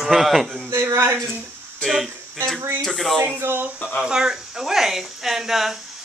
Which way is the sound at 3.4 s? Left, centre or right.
Right.